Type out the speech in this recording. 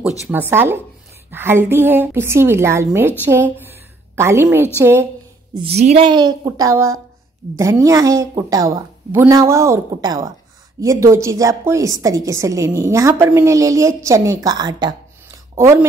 कुछ मसाले, हल्दी है, पिसी हुई लाल मिर्च है, काली मिर्च है, ज़ीरा है कुटा हुआ, धनिया है कुटा हुआ, भुना हुआ और कुटा हुआ। ये दो चीज़ें आपको इस तरीके से लेनी है। यहाँ पर मैंने ले लिया चने का आटा और।